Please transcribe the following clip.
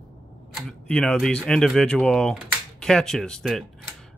you know, these individual catches that